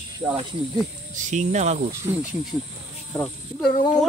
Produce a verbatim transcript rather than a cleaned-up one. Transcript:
শালা শিং রে। শিং না মাগুর? শিং শিং শিং।